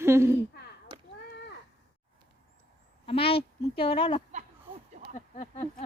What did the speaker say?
ทำไม มึงเจอแล้วเหรอ?